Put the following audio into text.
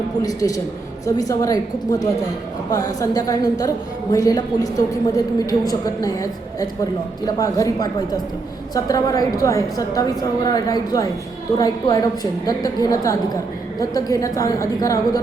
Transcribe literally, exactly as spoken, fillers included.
Police station. सव्वीसावा right खूप महत्त्वाचा आहे. पा संध्याकाळनंतर महिलेला पोलीस चौकीमध्ये तुम्ही ठेवू शकत नाही as as per law. तिला पा घरी पाठवायचं असतं. सतरावा राईट जो आहे, सत्तावीसावा राईट जो आहे, तो right to adoption, दत्तक घेण्याचा अधिकार. दत्तक घेण्याचा अधिकार अगोदर.